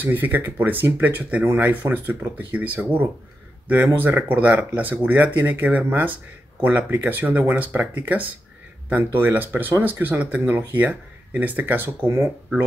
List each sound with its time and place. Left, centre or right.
0.0 s speech: right